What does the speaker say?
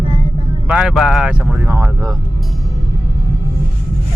Bye bye Samruddhi Mahamarg.